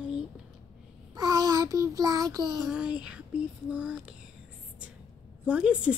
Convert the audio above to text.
Bye, happy Vlogust. Bye, happy Vlogust. Vlogust is